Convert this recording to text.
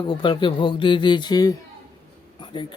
গোপালকে ভোগ দিয়ে দিয়েছি। হরে।